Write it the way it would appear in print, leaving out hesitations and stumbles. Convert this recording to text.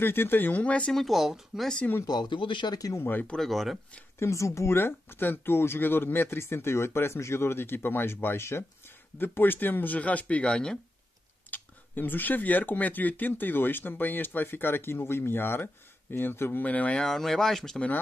81, não é assim muito alto, não é assim muito alto. Eu vou deixar aqui no meio por agora. Temos o Bura, portanto, o jogador de 1,78 m, parece-me jogador de equipa mais baixa. Depois temos Raspa e Ganha. Temos o Xavier com 1,82 m, também este vai ficar aqui no limiar. Entre, não é baixo, mas também não é.